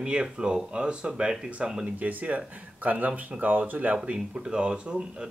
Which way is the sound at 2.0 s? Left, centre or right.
Right.